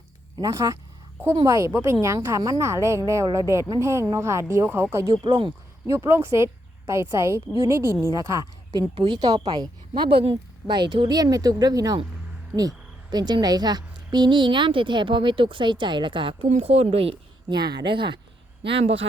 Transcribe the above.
นะคะ คลุมไว้บ่เป็นหยังค่ะ มันหน้าแล้งแล้ว แล้วแดดมันแฮงเนาะค่ะ เดี๋ยวเขาก็ยุบลง ยุบลงเสร็จไปใสอยู่ในดินนี่แหละค่ะ เป็นปุ๋ยต่อไป มาเบิ่งใบทุเรียนแม่ตุ๊กเด้อพี่น้อง นี่เป็นจั่งใดคะ ปีนี้งามแท้ๆ เพราะแม่ตุ๊กใส่ใจแล้วก็คลุมโคนด้วยหญ้าเด้อค่ะ งามบ่คะ